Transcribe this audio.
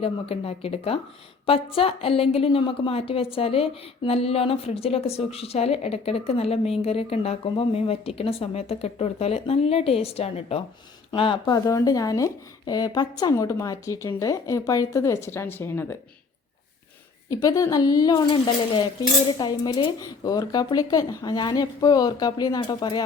നമുക്ക് ഉണ്ടാക്കിയെടുക്കാം. പച്ച അല്ലെങ്കിലും നമുക്ക് മാറ്റി വെച്ചാൽ നല്ലോണം ഫ്രിഡ്ജിലൊക്കെ സൂക്ഷിച്ചാൽ ഇടയ്ക്കിടയ്ക്ക് നല്ല മീൻ കറിയൊക്കെ ഉണ്ടാക്കുമ്പോൾ മീൻ വറ്റിക്കുന്ന സമയത്തൊക്കെ ഇട്ട് കൊടുത്താൽ നല്ല ടേസ്റ്റാണ് കേട്ടോ. അപ്പോൾ അതുകൊണ്ട് ഞാൻ പച്ച അങ്ങോട്ട് മാറ്റിയിട്ടുണ്ട്, പഴുത്തത് വെച്ചിട്ടാണ് ചെയ്യണത്. ഇപ്പോൾ ഇത് നല്ലോണം ഉണ്ടല്ലോ അല്ലേ? അപ്പോൾ ഈ ഒരു ടൈമിൽ ഓർക്കാപ്പുളിക്ക് ഞാൻ എപ്പോഴും ഓർക്കാപ്പുളി എന്നാട്ടോ പറയുക.